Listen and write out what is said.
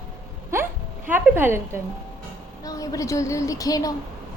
হ্যাঁ, happy Valentine. নাও এবারে জলদি জলদি খেয়ে নাও।